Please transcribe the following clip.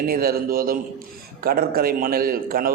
தேநீர் அருந்துவதும் கடற்கரை மணலில் கனவு.